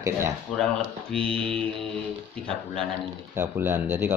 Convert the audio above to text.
Sakitnya? Ya, kurang lebih 3 bulanan ini. 3 bulan. Jadi